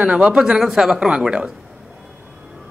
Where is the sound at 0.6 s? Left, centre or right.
Centre.